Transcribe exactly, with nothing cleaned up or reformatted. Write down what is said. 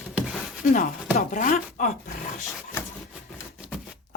No, dobra. O, proszę bardzo.